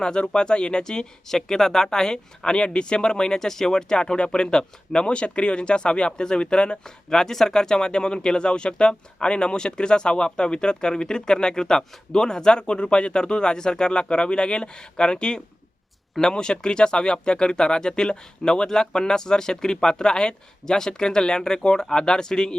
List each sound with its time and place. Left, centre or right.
0.0 s speech: left
6.8 s speech: centre